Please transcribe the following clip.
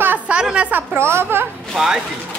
Passaram nessa prova. Vai, filho.